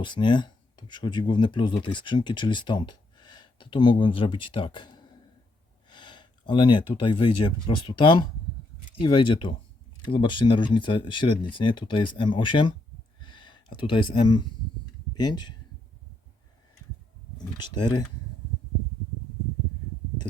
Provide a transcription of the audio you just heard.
Nie? Tu przychodzi główny plus do tej skrzynki, czyli stąd. To tu mógłbym zrobić tak. Ale nie, tutaj wyjdzie po prostu tam i wejdzie tu. Zobaczcie na różnicę średnic, nie? Tutaj jest M8, a tutaj jest M5, M4. Te